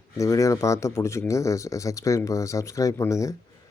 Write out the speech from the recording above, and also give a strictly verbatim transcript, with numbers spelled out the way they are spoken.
இந்த வீடியோவில் பார்த்தா பிடிச்சிக்கங்க, சப்ஸ்கிரைப் சப்ஸ்கிரைப் பண்ணுங்கள்.